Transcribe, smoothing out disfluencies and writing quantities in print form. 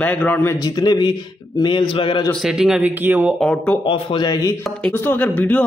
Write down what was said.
Background में जितने भी मेल्स वगैरह जो सेटिंग अभी की है वो ऑटो ऑफ हो जाएगी। दोस्तों अगर वीडियो।